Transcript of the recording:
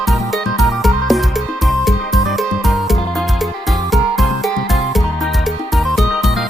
(no speech)